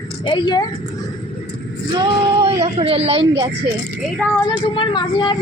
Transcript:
এই যে ওই দেখো রেল লাইন গেছে। এইটা হলো তোমার মাঝিহাট।